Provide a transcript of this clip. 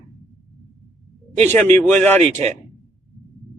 အိမ်ခြံမြေပွဲစားတွေထက်။